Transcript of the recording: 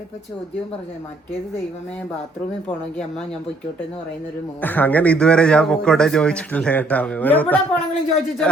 ഇപ്പൊ ചോദ്യവും പറഞ്ഞത് മറ്റേത് ദൈവമേ ബാത്റൂമിൽ പോണെങ്കിൽ അമ്മ ഞാൻ പൊയ്ക്കോട്ടെ എന്ന് പറയുന്ന ഒരു മോൻ. അങ്ങനെ ഇതുവരെ ഞാൻ പൊക്കോട്ടെ ചോദിച്ചിട്ടില്ല കേട്ടാ. എവിടെ പോണെങ്കിലും ചോദിച്ചു.